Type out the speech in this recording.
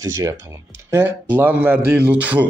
Yapalım. Ve Allah'ın verdiği lütfu.